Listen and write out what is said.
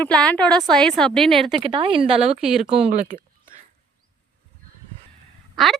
பிளான்ட்டோட size அப்படின்னு எடுத்துக்கிட்டால் இந்த அளவுக்கு இருக்கும் உங்களுக்கு. அடுத்து.